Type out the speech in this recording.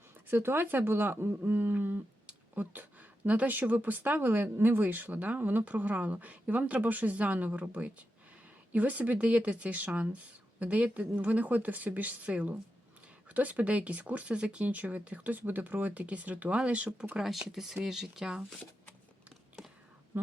Ситуація була от на те, що ви поставили, не вийшло, да? Воно програло. І вам треба щось заново робити. І ви собі даєте цей шанс. Ви знаходите в собі ж силу. Хтось піде якісь курси закінчувати, хтось буде проводити якісь ритуали, щоб покращити своє життя.